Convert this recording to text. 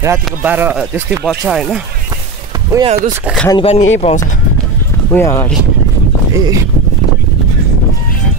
रातिको 12 त्यस्तै बज्छ होइन। उहाँ जस खानेपानी यहीँ पाउँछ उहाँ अगाडि। ए।